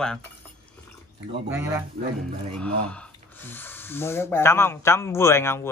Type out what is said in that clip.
Bạn. Lúa bụng đây, lúa bụng đây là ngon. Mời các bạn. Chấm không? Chấm vừa ăn không?